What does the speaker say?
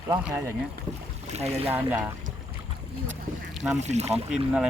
ล่องแพอย่างเงี้ย พยายามอย่า นำสิ่งของกินอะไร